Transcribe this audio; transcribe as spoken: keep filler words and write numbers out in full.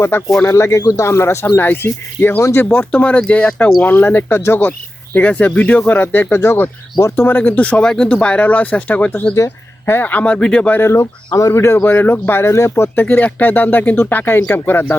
কথা কোনের লাগে কিন্তু আপনারা সামনে আইছি। এখন যে বর্তমানে যে একটা অনলাইন একটা জগৎ, ঠিক আছে, ভিডিও করাতে একটা জগৎ, বর্তমানে কিন্তু সবাই কিন্তু ভাইরাল হওয়ার চেষ্টা করতেছে যে হ্যাঁ আমার ভিডিও ভাইরাল হোক, আমার ভিডিও ভাইরাল হোক। ভাইরাল হয়ে প্রত্যেকের একটাই দান্দা কিন্তু টাকা ইনকাম করার দান্দা।